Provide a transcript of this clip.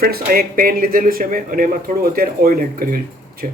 Friends, અહીં એક pen લીધેલું છે મેં અને એમાં થોડું અત્યારે ઓઇલ એડ કર્યું છે.